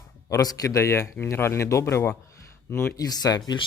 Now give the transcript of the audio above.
Розкидає мінеральні добрива. Ну і все. Більше.